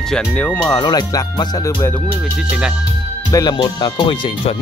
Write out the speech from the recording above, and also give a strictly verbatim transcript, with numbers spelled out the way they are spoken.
Chuyển nếu mà nó lệch lạc bác sẽ đưa về đúng cái vị trí chỉnh này. Đây là một uh, cấu hình chỉnh chuẩn.